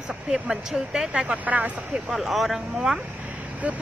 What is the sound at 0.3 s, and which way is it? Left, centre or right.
Speech, centre.